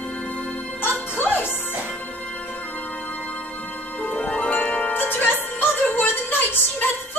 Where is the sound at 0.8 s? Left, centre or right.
Left.